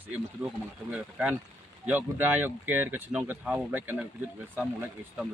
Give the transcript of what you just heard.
Syiem Myntdu ka mang ka tawiar ka takan. Yoh ku da, yoh ku ker ka chnong ka thaw, u lait ka na ka kjut ka sam, u lait ka chitom.